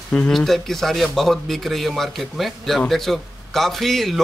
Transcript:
इस टाइप की साड़ियाँ बहुत बिक रही है मार्केट में। आप देख सकते हो काफी।